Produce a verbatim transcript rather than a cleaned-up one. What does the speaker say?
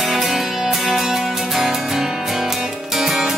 (no speech)